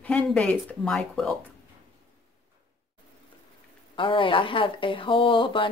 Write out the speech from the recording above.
Pen-based MyQuilt. All right, I have a whole bunch